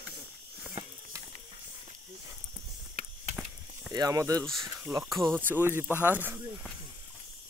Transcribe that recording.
এই আমাদের লক্ষ্য হচ্ছে ওই যে পাহাড়।